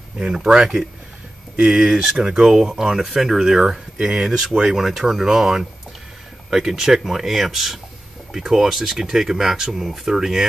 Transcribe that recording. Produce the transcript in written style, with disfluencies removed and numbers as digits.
And the bracket is going to go on the fender there, and this way when I turn it on I can check my amps, because this can take a maximum of 30